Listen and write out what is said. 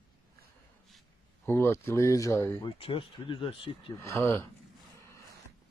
Pogledaj ti leđa i. Ovo je čest, vidiš da je sit je. Ha.